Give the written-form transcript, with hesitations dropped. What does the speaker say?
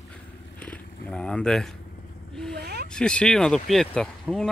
Grande. Due? Sì, una doppietta. Una.